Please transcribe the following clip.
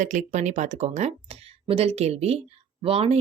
Click பண்ணி பார்த்துக்கோங்க. முதல் கேள்வி, வான.